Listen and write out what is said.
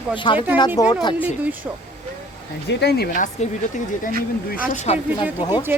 3.5 হাত বহর থাকছে। 200। হ্যাঁ, যেটাই নেবেন আজকের ভিডিও থেকে যেটাই নেবেন 200, 3.5 হাত বহর।